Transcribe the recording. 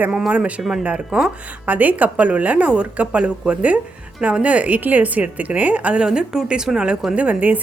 சமமான மெஷர்மெண்ட்டாக இருக்கும். அதே கப் அளவில் நான் ஒரு கப் அளவுக்கு வந்து நான் வந்து இட்லி அரிசி எடுத்துக்கிறேன். அதில் வந்து 2 டீஸ்பூன் அளவுக்கு வந்து வெந்தயம்.